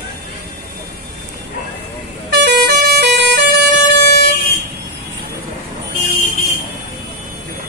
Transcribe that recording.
(no speech)